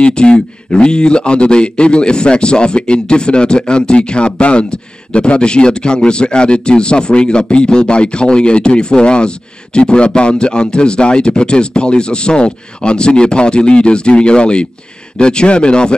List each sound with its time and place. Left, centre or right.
0.0 s speech: left